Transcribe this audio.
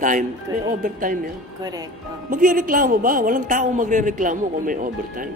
May overtime yan. Correct. Magrereklamo ba? Walang tao magrereklamo kung may overtime.